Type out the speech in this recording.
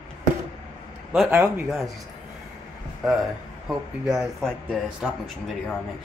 But I hope you guys like the stop motion video I made.